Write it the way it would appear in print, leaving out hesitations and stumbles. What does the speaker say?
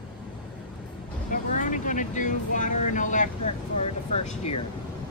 But we're only going to do water and electric for the first year.